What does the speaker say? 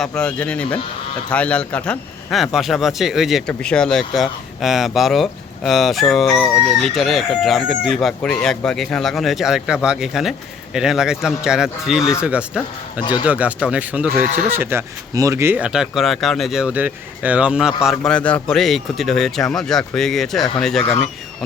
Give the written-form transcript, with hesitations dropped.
আপনারা জেনে নেবেন থাইলাল কাঁঠাল। হ্যাঁ, পাশাপাশি ওই যে একটা বিশাল একটা 1200 লিটারের একটা ড্রামকে দুই ভাগ করে এক ভাগ এখানে লাগানো হয়েছে, আরেকটা ভাগ এখানে লাগাইছিলাম চায়না 3 লিচু গাছটা। যদিও গাছটা অনেক সুন্দর হয়েছিল, সেটা মুরগি অ্যাটাক করার কারণে যে ওদের রমনা পার্ক বানিয়ে দেওয়ার পরে এই ক্ষতিটা হয়েছে আমার, যাক হয়ে গিয়েছে। এখন এই জায়গায় আমি